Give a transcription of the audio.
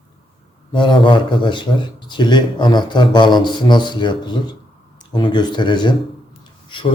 Merhaba arkadaşlar. İkili anahtar bağlantısı nasıl yapılır? Onu göstereceğim. Şurada.